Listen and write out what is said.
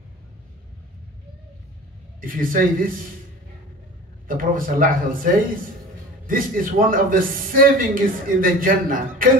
If you say this, the Prophet ﷺ says, this is one of the savings in the Jannah.